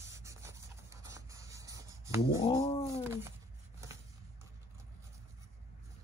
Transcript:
Why?